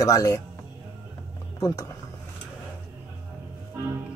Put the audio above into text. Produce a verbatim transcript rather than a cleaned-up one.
Vale. Punto.